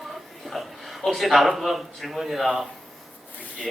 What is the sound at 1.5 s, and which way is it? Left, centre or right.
Speech, centre.